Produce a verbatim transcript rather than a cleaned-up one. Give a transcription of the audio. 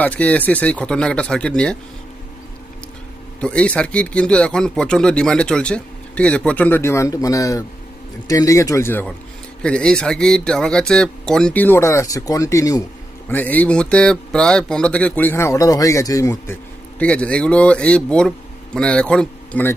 আজকে এসেছি সেই খতরনাক একটা সার্কিট নিয়ে। তো এই সার্কিট কিন্তু এখন প্রচণ্ড ডিমান্ডে চলছে, ঠিক আছে? প্রচণ্ড ডিমান্ড, মানে ট্রেন্ডিংয়ে চলছে এখন, ঠিক আছে? এই সার্কিট আমার কাছে কন্টিনিউ অর্ডার আসছে, কন্টিনিউ। মানে এই মুহূর্তে প্রায় পনেরো থেকে কুড়িখানা অর্ডার হয়ে গেছে এই মুহূর্তে, ঠিক আছে? এগুলো এই বোর্ড মানে এখন মানে।